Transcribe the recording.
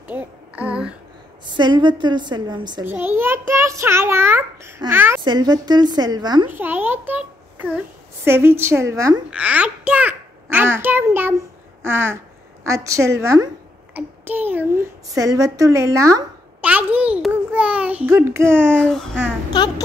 செல்வத்துள் செல்வம் சொல்லு. செல்வத்துள் செல்வம் செவிச்செல்வம். அச்செல்வம் செல்வத்துள் எல்லாம். Good girl.